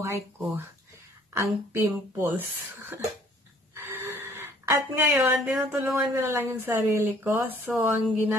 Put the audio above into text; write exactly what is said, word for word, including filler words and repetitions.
Buhay ko, ang pimples. At ngayon, tinutulungan ko na lang yung sarili ko. So, ang ginagawa